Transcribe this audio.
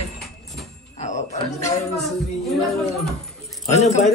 होइन, बाहिर।